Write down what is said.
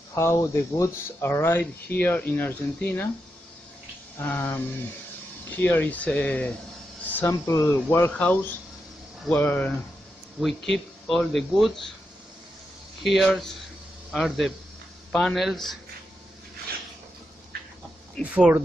How the goods arrive here in Argentina. Here is a sample warehouse where we keep all the goods. Here are the panels for